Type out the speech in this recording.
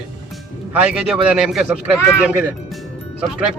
હાય કહી દો બધાને, એમ કે સબસ્ક્રાઇબ કરજો, એમ કહી દે સબસ્ક્રાઇબ.